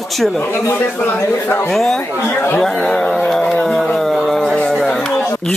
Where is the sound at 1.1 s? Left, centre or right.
Left.